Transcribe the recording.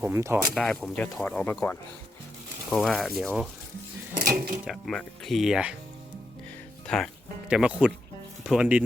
ผมถอดได้ผมจะถอดออกมาก่อน เพราะว่าเดี๋ยว จะมาเคลียร์ ถากจะมาขุดพรวนดิน